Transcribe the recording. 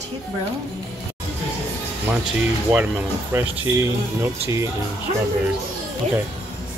Bro. Lychee, watermelon, fresh tea, milk tea, and strawberry. Okay.